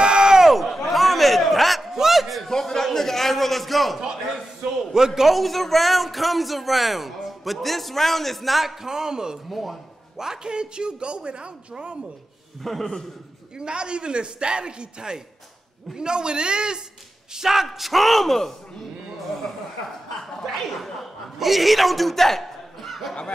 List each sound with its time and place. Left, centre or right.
0.0 s crowd: right
0.4 s a sound: centre
2.5 s a sound: centre
4.9 s a man's voice: centre
5.3 s speech: centre
8.8 s a man's voice: centre
9.5 s speech: centre
10.1 s a man's voice: centre
10.5 s a man's voice: right
12.6 s a man's voice: centre
13.6 s a man's voice: right
17.3 s a man's voice: centre
17.6 s speech: centre
20.4 s a man's voice: centre